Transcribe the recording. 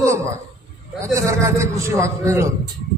राज्य सरकारचे कृषी विभाग वेगळं.